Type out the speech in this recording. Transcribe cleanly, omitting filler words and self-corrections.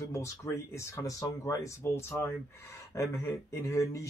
The most greatest kind of songwriters of all time in her niche.